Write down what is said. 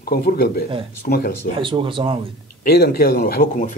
Koonfur Galbeed iskuma kalsoona. Maxay isugu kalsoonaan weyde? Ciidankeeduna waxba kuma.